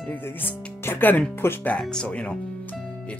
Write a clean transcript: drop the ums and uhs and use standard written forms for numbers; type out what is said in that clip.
It's kept getting pushed back, so, you know, it